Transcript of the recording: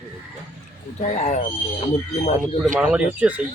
কোথায়? আমোদপুরে মারামারি হচ্ছে সেই।